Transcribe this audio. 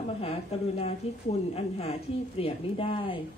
มหากรุณาธิคุณอันหาที่เปรียบมิได้